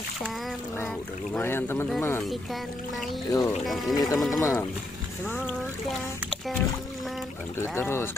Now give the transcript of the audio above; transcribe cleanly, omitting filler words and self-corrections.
Wow, udah lumayan teman-teman. Yuk, yang ini teman-teman. Bantu terus.